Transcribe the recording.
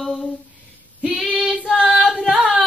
I